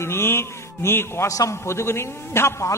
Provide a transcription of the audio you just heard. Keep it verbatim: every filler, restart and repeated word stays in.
తిని నీ కోసం పొదుగు నిండా పాలు.